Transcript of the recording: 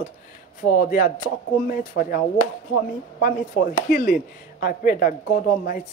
For their document, for their work permit, for healing. I pray that God Almighty.